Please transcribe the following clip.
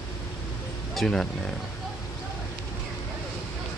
Do not know.